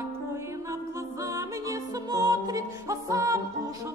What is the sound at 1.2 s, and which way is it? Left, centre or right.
Music, centre.